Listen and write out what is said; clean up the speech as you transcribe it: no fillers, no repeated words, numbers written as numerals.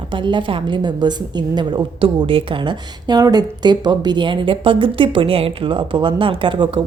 അപ്പോൾ എല്ലാ ഫാമിലി മെമ്പേഴ്സും ഇന്നിവിടെ ഒത്തുകൂടിയേക്കാണ്. ഞങ്ങളിവിടെ എത്തിയപ്പോൾ ബിരിയാണിയുടെ പകുതി പണിയായിട്ടുള്ളൂ. അപ്പോൾ വന്ന ആൾക്കാർക്കൊക്കെ